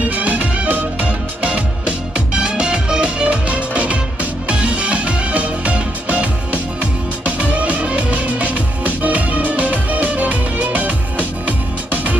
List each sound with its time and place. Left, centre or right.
0.1 s music: right